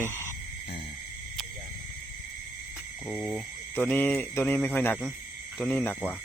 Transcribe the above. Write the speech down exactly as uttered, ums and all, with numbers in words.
อ่า โอ้ตัวนี้ตัวนี้ไม่ค่อยหนักนะตัวนี้หนักกว่า